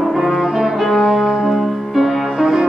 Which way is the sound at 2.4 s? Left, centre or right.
Centre.